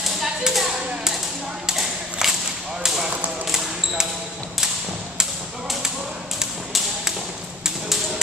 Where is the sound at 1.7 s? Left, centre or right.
Centre.